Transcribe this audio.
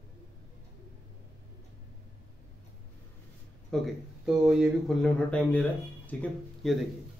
Okay, तो ये भी खुलने में थोड़ा टाइम ले रहा है, ठीक है। ये देखिए।